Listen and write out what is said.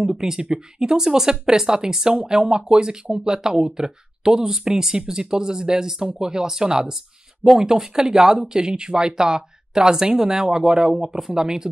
Princípio. Então, se você prestar atenção, é uma coisa que completa a outra. Todos os princípios e todas as ideias estão correlacionadas. Bom, então fica ligado que a gente vai estar trazendo, né, agora um aprofundamento.